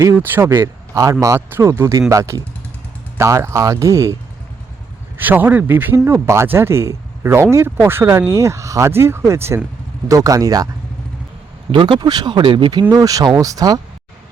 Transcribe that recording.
এই উৎসবের আর মাত্র দুদিন বাকি। তার আগে শহরের বিভিন্ন বাজারে রঙের পসরা নিয়ে হাজির হয়েছেন দোকানিরা। দুর্গাপুর শহরের বিভিন্ন সংস্থা।